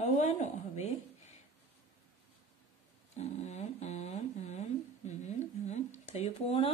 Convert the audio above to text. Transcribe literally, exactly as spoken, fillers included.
આવવાનો. હવે આમ આમ આમ આમ થયું પૂર્ણ.